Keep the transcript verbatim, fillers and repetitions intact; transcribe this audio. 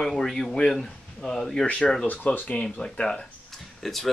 Where you win uh, your share of those close games like that? It's really.